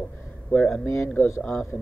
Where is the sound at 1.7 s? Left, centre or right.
Left.